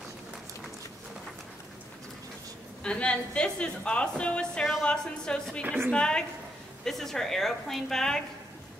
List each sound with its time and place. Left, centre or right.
2.8 s a woman's voice: centre